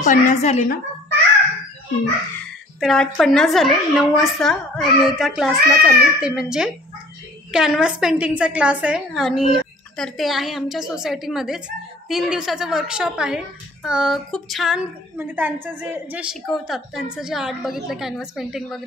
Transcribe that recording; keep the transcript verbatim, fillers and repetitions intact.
पन्नास झाले ना? हं. तर आठ पन्नास झाले. नऊ वाजता मी एका क्लासला चालली, ते म्हणजे कॅनव्हास पेंटिंगचा क्लास आहे आणि तर ते आहे आमच्या सोसायटीमध्येच. तीन दिवसाचं वर्कशॉप आहे. अ, खूप छान, म्हणजे त्यांचं जे जे शिकवतात, त्यांचं जे आर्ट बघितलं, कॅनव्हास पेंटिंग वगैरे.